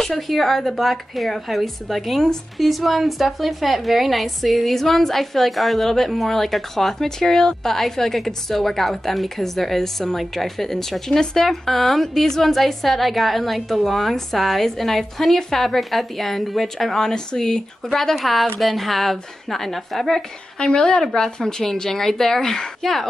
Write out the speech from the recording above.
So here are the black pair of high-waisted leggings. These ones definitely fit very nicely. These ones I feel like are a little bit more like a cloth material, but I feel like I could still work out with them because there is some like dry fit and stretchiness there. These ones I said I got in like the long size, and I have plenty of fabric at the end, which I honestly would rather have than have not enough fabric. I'm really out of breath from changing right there. Yeah,